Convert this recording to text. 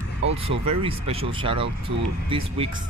Also, very special shout out to this week's